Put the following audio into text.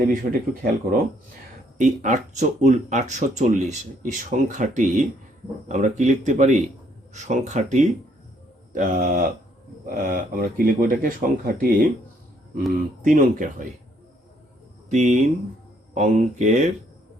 এই বিষয়টা একটু খেয়াল করো। এই 840 এই সংখ্যাটি আমরা কি লিখতে পারি? সংখ্যাটি আমরা কি লিখবো এটাকে? সংখ্যাটি তিন অঙ্কের হয়, তিন অঙ্কের।